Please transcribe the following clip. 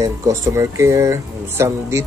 Customer care, some dito.